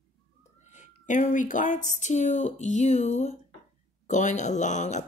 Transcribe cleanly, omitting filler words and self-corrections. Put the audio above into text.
In regards to you going along a